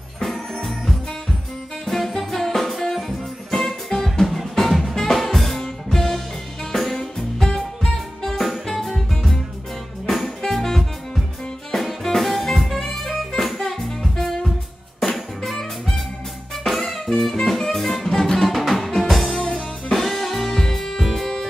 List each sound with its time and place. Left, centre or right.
1.9 s music: centre
5.1 s drum kit: centre
5.6 s music: centre
12.2 s jazz: centre
12.7 s saxophone: centre
13.4 s music: centre
18.5 s music: centre